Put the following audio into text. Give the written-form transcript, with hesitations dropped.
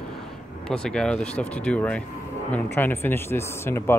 Plus I got other stuff to do, right? But I'm trying to finish this in about